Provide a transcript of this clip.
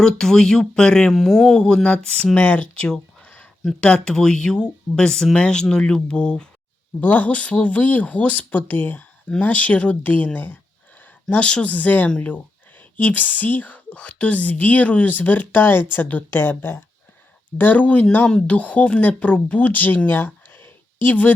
Про Твою перемогу над смертю та Твою безмежну любов. Благослови, Господи, наші родини, нашу землю і всіх, хто з вірою звертається до Тебе. Даруй нам духовне пробудження і